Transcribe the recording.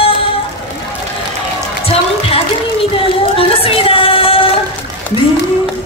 정다경입니다. 반갑습니다. 네.